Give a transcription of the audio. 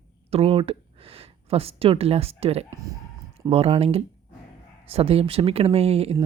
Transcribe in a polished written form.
Through out first തൊട്ട് last വരെ. ബോറാണെങ്കിൽ സദയം ക്ഷമിക്കണമേ എന്ന്.